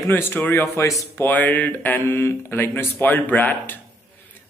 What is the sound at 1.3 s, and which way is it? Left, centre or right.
Speech, left.